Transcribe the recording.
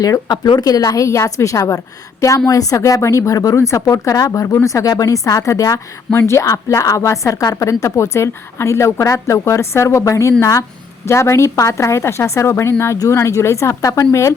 Upload केलेला आहे याच विषयावर. त्यामुळे सगळ्या बहिणी भरभरून सपोर्ट करा, भरभरून सगळ्या बहिणी साथ द्या, म्हणजे आपला आवाज सरकारपर्यंत पोहोचेल आणि लवकरात लवकर सर्व बहिणींना, ज्या बहिणी पात्र आहेत अशा सर्व बहिणींना जून आणि जुलैचा हप्ता पण मिळेल.